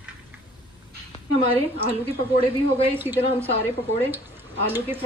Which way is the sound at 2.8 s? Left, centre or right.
Centre.